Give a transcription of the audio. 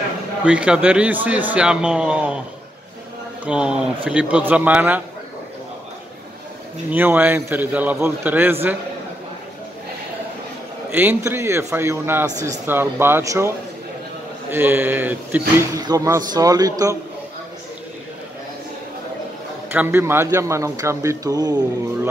Qui Caderisi siamo con Filippo Zamana, new entry della Volterese. Entri e fai un assist al bacio e ti picchi come al solito, cambi maglia ma non cambi tu.